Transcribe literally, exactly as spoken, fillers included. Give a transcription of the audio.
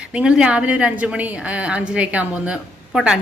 നിങ്ങൾ രാവിലെ ഒരു അഞ്ച് മണി ആ, അഞ്ചരയൊക്കെ ആകുമ്പോൾ ഒന്ന് പോട്ടെ.